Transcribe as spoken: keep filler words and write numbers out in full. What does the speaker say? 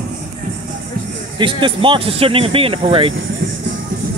He's, this Marxist shouldn't even be in the parade.